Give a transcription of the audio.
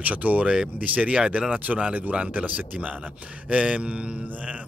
Calciatore di Serie A e della Nazionale durante la settimana.